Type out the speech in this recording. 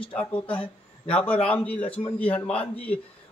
Start होता है, जहाँ पर राम जी, लक्ष्मण जी, हनुमान जी।